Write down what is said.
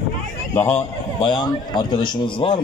Daha bayan arkadaşımız var mı?